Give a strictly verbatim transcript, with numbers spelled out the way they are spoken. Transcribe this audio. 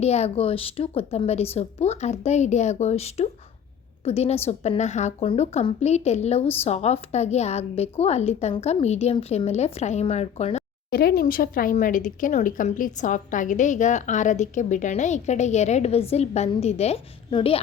ಹಿಡಿ ಆಗುವಷ್ಟು ಕೊತ್ತಂಬರಿ ಸೊಪ್ಪು, ಅರ್ಧ ಹಿಡಿ ಆಗುವಷ್ಟು ಪುದೀನ ಸೊಪ್ಪನ್ನು ಹಾಕ್ಕೊಂಡು ಕಂಪ್ಲೀಟ್ ಎಲ್ಲವೂ ಸಾಫ್ಟಾಗಿ ಆಗಬೇಕು. ಅಲ್ಲಿ ತನಕ ಮೀಡಿಯಮ್ ಫ್ಲೇಮಲ್ಲೇ ಫ್ರೈ ಮಾಡ್ಕೊಳ್ಳೋಣ. ಎರಡು ನಿಮಿಷ ಫ್ರೈ ಮಾಡಿದ್ದಕ್ಕೆ ನೋಡಿ, ಕಂಪ್ಲೀಟ್ ಸಾಫ್ಟ್ ಆಗಿದೆ. ಈಗ ಆರೋದಕ್ಕೆ ಬಿಡೋಣ. ಈ ಕಡೆ ಎರಡು ವಿಸಿಲ್ ಬಂದಿದೆ ನೋಡಿ.